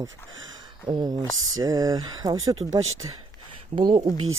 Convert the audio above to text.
Ось. А ось тут, бачите, було убійство.